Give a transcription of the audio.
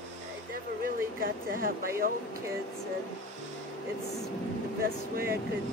I never really got to have my own kids, and it's the best way I could.